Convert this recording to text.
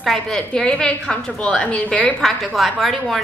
Describe it. Very, very comfortable. I mean, very practical. I've already worn